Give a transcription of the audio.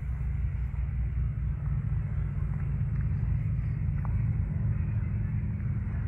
(no speech)